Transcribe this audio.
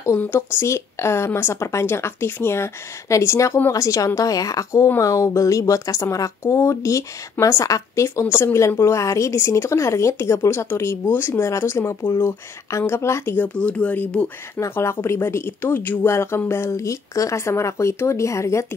Untuk si masa perpanjang aktifnya. Nah, di sini aku mau kasih contoh ya. Aku mau beli buat customer aku di masa aktif untuk 90 hari. Di sini tuh kan harganya 31.950. Anggaplah 32.000. Nah, kalau aku pribadi itu jual kembali ke customer aku itu di harga